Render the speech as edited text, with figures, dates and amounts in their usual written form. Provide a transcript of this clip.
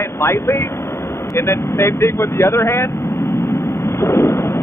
Lightly, and then same thing with the other hand.